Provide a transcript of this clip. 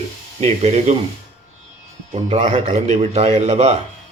நீ பெரிதும் ஒன்றாக கலந்து விட்டாயல்லவா?